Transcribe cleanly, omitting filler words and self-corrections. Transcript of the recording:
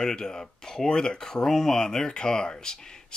To pour the chrome on their cars.